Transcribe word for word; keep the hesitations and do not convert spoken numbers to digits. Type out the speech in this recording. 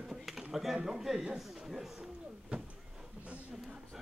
Again, okay, yes, yes.